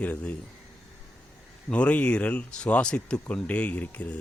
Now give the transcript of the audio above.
நுரையீரல் சுவாசித்து கொண்டே இருக்கிறது.